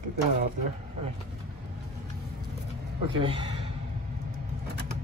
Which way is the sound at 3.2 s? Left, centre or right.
Centre.